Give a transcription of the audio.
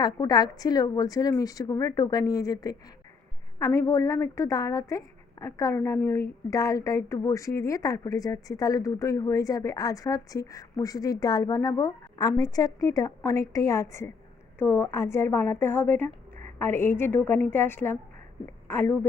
কাকু ডাকছিল, বলছিল মিষ্টি কুমড়োর টোকা নিয়ে যেতে। আমি বললাম একটু দাঁড়াতে, কারণ আমি ওই ডালটা একটু বসিয়ে দিয়ে তারপরে যাচ্ছি, তাহলে দুটোই হয়ে যাবে। আজ ভাবছি মুসুরির ডাল বানাবো, আমের চাটনিটা অনেকটাই আছে, তো আজ আর বানাতে হবে না। আর এই যে ডোকা নিতে আসলাম, আলু।